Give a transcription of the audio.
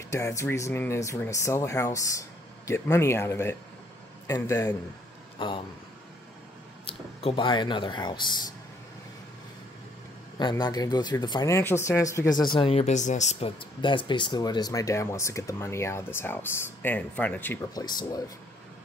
Dad's reasoning is we're going to sell the house, get money out of it, and then go buy another house. I'm not going to go through the financial status because that's none of your business, but that's basically what it is. My dad wants to get the money out of this house and find a cheaper place to live.